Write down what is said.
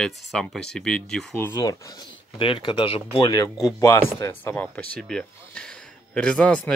Сам по себе диффузор. Делька даже более губастая сама по себе. Резонансная.